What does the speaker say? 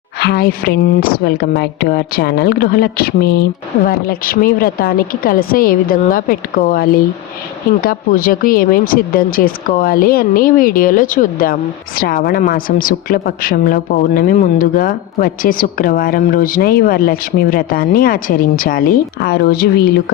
Hi friends, welcome back to our channel Gruhalakshmi. Varalakshmi వ్రతానికి కలస ఏ విధంగా పెట్టుకోవాలి, ఇంకా పూజకు ఏమేం సిద్ధం చేసుకోవాలి అన్నీ వీడియోలో చూద్దాం. శ్రావణ మాసం శుక్లపక్షంలో పౌర్ణమి ముందుగా వచ్చే శుక్రవారం రోజున ఈ వరలక్ష్మి వ్రతాన్ని ఆచరించాలి. ఆ రోజు వీలు